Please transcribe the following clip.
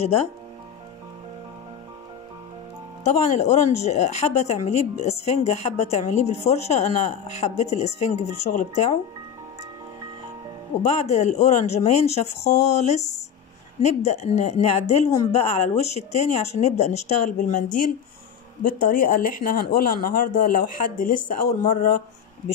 ده. طبعا ال orange حابة تعمليه باسفنجة، حابة تعمليه بالفرشة، أنا حبيت الاسفنج في الشغل بتاعه. وبعد ال orange ما ينشف خالص نبدأ نعدلهم بقى على الوش التاني عشان نبدأ نشتغل بالمنديل بالطريقة اللي إحنا هنقولها النهاردة لو حد لسه أول مرة.